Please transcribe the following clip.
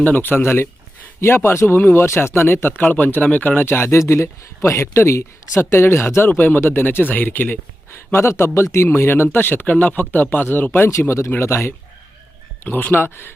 नुकसान झाले. या पार्श्वभूमीवर शासनाने तत्काळ पंचनामे करण्याचे आदेश दिले व हेक्टरी 47,000 रुपये मदत देण्याचे जाहीर केले. मात्र तब्बल 3 महिन्यानंतर शेतकऱ्यांना फक्त 5,000 रुपयांची मदत मिळत आहे. घोषणा.